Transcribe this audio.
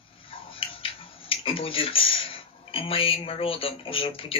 Будет моим родом уже будет.